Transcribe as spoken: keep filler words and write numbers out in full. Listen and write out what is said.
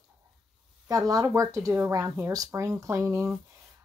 Got a lot of work to do around here, spring cleaning.